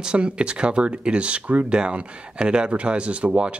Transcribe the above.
It's covered, it is screwed down, and it advertises the watch.